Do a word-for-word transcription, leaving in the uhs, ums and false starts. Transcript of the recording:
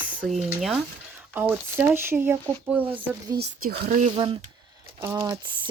Синя. А оця ще я купила за двісті гривень. А,